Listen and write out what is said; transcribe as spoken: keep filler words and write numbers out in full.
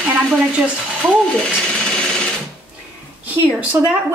And I'm gonna just hold it here so that